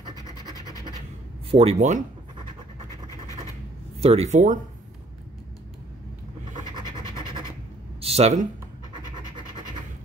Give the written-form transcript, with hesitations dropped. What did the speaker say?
41, 34, 7,